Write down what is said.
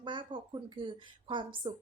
มากๆ เพราะคุณคือความสุข